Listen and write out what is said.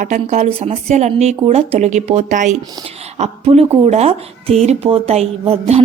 ఆటంకాలు, సమస్యలన్నీ కూడా తొలగిపోతాయి. అప్పులు కూడా తీరిపోతాయి.